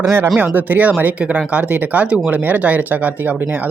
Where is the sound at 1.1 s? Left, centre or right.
Right.